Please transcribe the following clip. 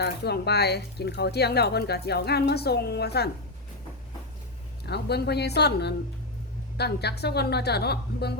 ช่วงบ่ายกินข้าวเที่ยงแล้วเพิ่นก็สิเอางานมาส่งว่าซั่น เอาเบิ่งพ่อใหญ่ซ่อนนั่น ตั้งจักซะก่อนเนาะจ้ะเนาะเบิ่ง